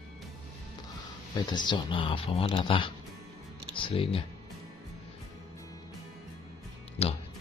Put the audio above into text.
Bây giờ ta chọn là format data, select này. Rồi.